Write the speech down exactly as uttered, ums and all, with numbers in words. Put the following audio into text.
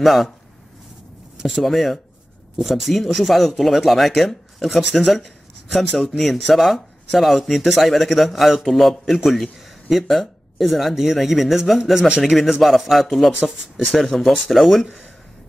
مع ال سبعمية وخمسين وأشوف عدد الطلاب هيطلع معايا كام. الخمسة تنزل، خمسة واثنين سبعة، سبعة واثنين تسعة، يبقى ده كده عدد الطلاب الكلي. يبقى إذا عندي هنا أجيب النسبة، لازم عشان أجيب النسبة اعرف عدد طلاب صف الثالث المتوسط الأول.